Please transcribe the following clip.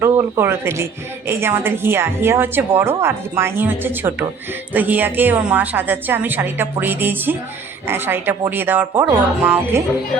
Role করে ফেলি। এই যে আমাদের হিয়া, হিয়া হচ্ছে বড় আর মাহি হচ্ছে ছোট। তো হিয়াকে ওর মা সাজাচ্ছে, আমি শাড়িটা পরিয়ে দিয়েছি। শাড়িটা পরিয়ে দেওয়ার পর ওর মা ওকে।